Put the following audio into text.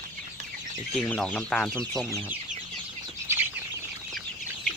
จริงๆมันออกน้ำตาลส้มๆนะครับ